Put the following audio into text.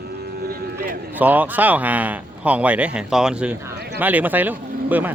สอเศร้าหาห้องไว้ได้แห่ต่อกันซื้อมาเรียกมาใส่แล้วเบอร์มา